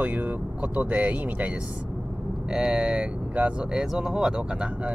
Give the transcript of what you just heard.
ということでいいみたいです。映像の方はどうかな。